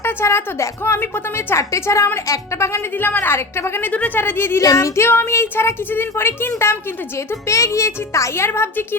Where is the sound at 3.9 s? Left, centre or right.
Left.